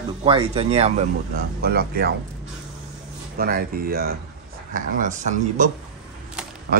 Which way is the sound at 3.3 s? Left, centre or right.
Right.